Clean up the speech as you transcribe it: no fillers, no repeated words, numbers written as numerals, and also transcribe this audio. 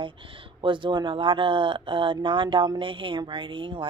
Was doing a lot of non-dominant handwriting.